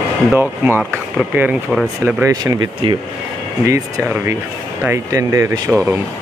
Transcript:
Doc Mark preparing for a celebration with you. V Star V ടൈറ്റന്റെ ഒരു showroom.